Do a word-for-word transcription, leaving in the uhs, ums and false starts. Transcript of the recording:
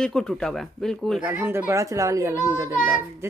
बिल्कुल टूटा हुआ है, बिल्कुल। अल्हम्दुलिल्लाह बड़ा चला लिया अल्हम्दुलिल्लाह।